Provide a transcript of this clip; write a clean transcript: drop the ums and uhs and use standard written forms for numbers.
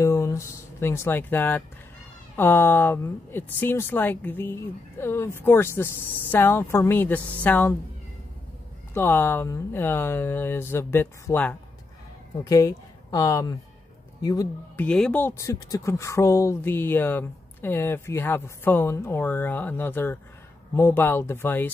Things like that. It seems like of course, the sound, for me, the sound is a bit flat. Okay, you would be able to control the if you have a phone or another mobile device.